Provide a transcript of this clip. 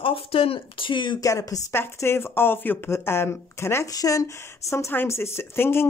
Often to get a perspective of your connection. Sometimes it's thinking